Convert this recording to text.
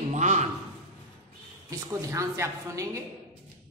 मान, इसको ध्यान से आप सुनेंगे।